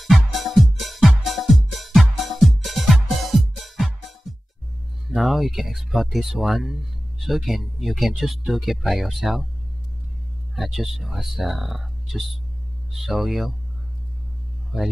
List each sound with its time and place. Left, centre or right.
0.0 s music: centre
5.0 s speech: centre
10.5 s speech: centre